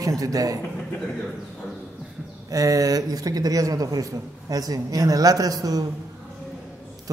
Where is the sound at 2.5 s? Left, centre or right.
Right.